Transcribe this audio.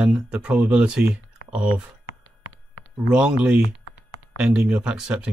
The probability of wrongly ending up accepting